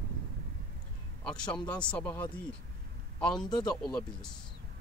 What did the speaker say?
Akşamdan sabaha değil, anda da olabilir.